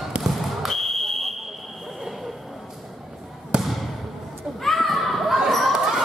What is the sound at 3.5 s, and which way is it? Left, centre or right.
Basketball bounce, right.